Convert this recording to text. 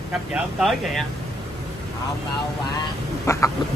Cặp vợ ông tới kìa. Không đâu bà.